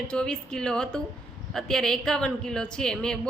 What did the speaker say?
24 kilo હતું, અત્યારે 51 kilo છે. મેં.